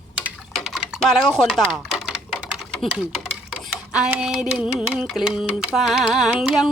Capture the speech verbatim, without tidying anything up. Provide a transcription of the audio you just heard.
ว่าแล้วก็คนต่อ ไอดินกลิ่นฟางยัง